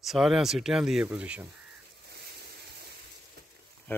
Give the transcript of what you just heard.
ساریاں سٹیاں دی ایہہ پوزیشن۔